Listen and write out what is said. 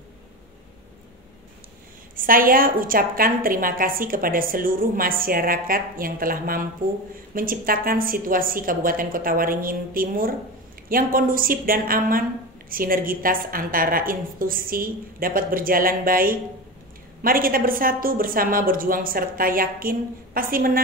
Saya ucapkan terima kasih kepada seluruh masyarakat yang telah mampu menciptakan situasi Kabupaten Kotawaringin Timur yang kondusif dan aman, sinergitas antara institusi dapat berjalan baik. Mari kita bersatu bersama berjuang serta yakin pasti menang.